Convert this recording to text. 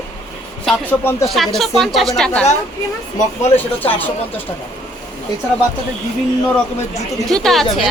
750 টাকা। 750 টাকা। মকমলে সেটা হচ্ছে 850 টাকা। এছাড়া বাচ্চাদের বিভিন্ন রকমের জুতো জুতা আছে।